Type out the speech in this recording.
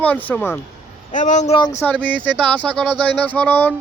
সমান সমান এবং রং সার্ভিস, এটা আশা করা যায় না। শরণ।